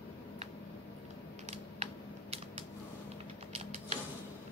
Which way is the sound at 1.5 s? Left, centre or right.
Right.